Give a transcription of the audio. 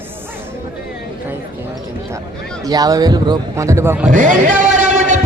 Praise ఎంత? 50,000 bro మొదటి బహుమతి. రెండవ రౌండ్.